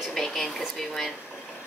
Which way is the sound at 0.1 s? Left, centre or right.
Centre.